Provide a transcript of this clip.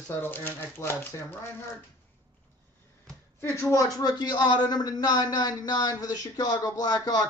Aaron Ekblad, Sam Reinhart. Future Watch rookie auto number to 999 for the Chicago Blackhawks,